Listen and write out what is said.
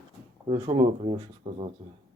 Що можна про нього ще сказати?